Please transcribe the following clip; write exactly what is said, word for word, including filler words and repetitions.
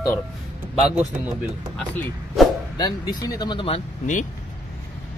Bagus nih mobil asli. Dan di sini teman-teman, nih.